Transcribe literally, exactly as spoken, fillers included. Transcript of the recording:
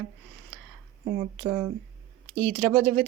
От, е, і треба дивитися.